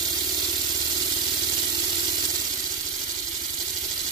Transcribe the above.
(no speech)